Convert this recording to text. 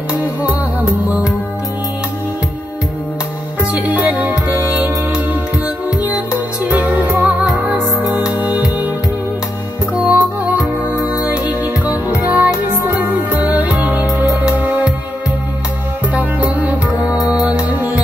Hoa màu tím, chuyện tình thương nhất chuyện hoa sim, có người con gái xuân vời vợi, tóc còn.